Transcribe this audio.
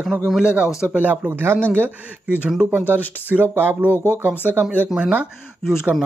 देखने को मिलेगा। उससे पहले आप लोग ध्यान देंगे कि झंडू पंचारिष्ट सिरप का आप लोगों को कम से कम 1 महीना यूज करना।